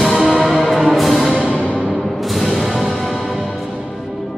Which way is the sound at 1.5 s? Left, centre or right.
Left.